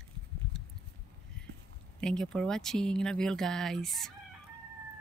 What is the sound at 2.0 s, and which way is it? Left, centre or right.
Speech, centre.